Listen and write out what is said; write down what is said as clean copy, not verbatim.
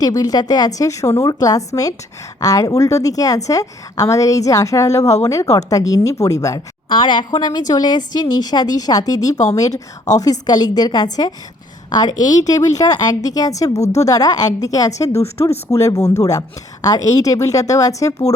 টেবিলটাতে আছে সোনুর ক্লাসমেট, আর উল্টো দিকে আছে আমাদের এই যে আশার আলো ভবনের কর্তা গিন্নি পরিবার। আর এখন আমি চলে এসেছি নিশাদি, সাথীদি, পমের অফিস কালিগদের কাছে। আর এই টেবিলটার একদিকে আছে বুদ্ধদারা, একদিকে আছে দুষ্টুর স্কুলের বন্ধুরা। আর এই টেবিলটাতেও আছে পুরো।